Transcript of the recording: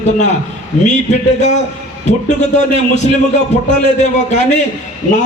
మీ బిడ్డగా పుట్టుకతోనే ముస్లింగా పుట్టలేదేమో కానీ నా